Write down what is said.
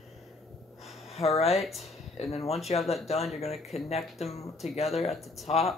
Alright, and then once you have that done, you're going to connect them together at the top.